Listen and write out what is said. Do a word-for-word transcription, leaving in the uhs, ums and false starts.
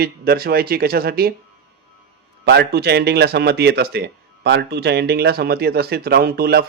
दर्शवायची कशासाठी? पार्ट टूच्या एंडिंगला संमती येत असते. पार्ट टूच्या एंडिंगला संमती येत असते. राऊंड टूला.